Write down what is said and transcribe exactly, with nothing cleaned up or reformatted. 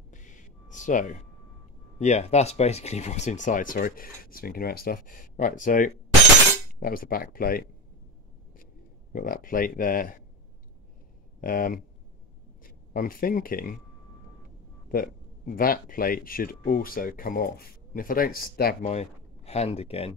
So yeah, that's basically what's inside. Sorry, just thinking about stuff. Right, so that was the back plate. Got that plate there. Um, I'm thinking that that plate should also come off. And if I don't stab my hand again,